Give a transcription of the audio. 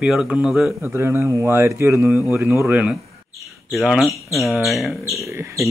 കിടക്കുന്നത് എത്രയാണ്? 3100 രൂപയാണ്. ഇതാണ്.